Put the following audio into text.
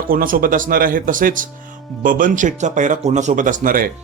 कोणासोबत असणार आहे, तसेच बबन शेठचा पैरा कोणासोबत असणार आहे.